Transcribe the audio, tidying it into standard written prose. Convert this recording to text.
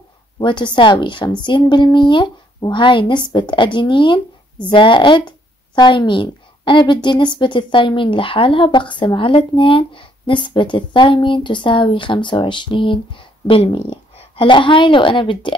وتساوي 50%، وهاي نسبة أدينين زائد ثايمين. أنا بدي نسبة الثايمين لحالها، بقسم على 2، نسبة الثايمين تساوي 25%. هلأ هاي لو أنا بدي.